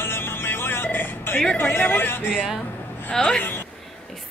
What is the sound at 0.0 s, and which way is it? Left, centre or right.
Vehicle, left.